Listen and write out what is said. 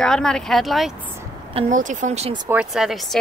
Automatic headlights and multifunctioning sports leather steering.